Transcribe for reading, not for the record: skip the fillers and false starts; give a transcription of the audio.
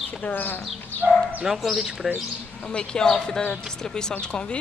Da... Não é um convite pra ele. O make off da distribuição de convite.